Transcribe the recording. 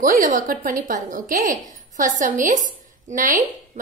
இதை work out பண்ணி பாருங்க. Okay, first sum is 9.